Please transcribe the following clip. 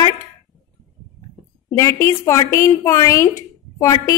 That is 14.40.